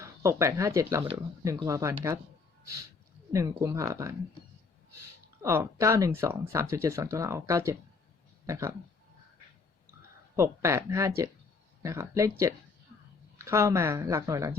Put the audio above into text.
6857เรามาดู1 กุมภาพันธ์ครับ1 กุมภาพันธ์ ออก912 307 2ตัวล่างออก97นะครับ6857นะครับเลข7เข้ามาหลักหน่วยหลัก